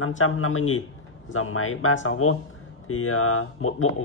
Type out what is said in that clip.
550.000, dòng máy 36V. Thì một bộ.